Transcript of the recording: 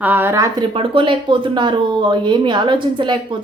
రాత్రి పడుకోలేకపోతున్నారు, ఏమీ ఆలోచించలేకపోతున్నారు.